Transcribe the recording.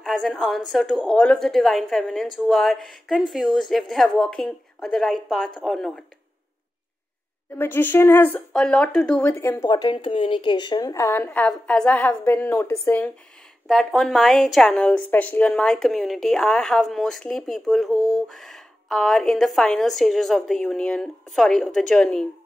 As an answer to all of the divine feminines who are confused if they are walking on the right path or not. The Magician has a lot to do with important communication, and as I have been noticing that on my channel, especially on my community, I have mostly people who are in the final stages of the union, sorry, of the journey.